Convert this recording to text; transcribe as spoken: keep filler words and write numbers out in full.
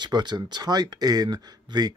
Button, type in the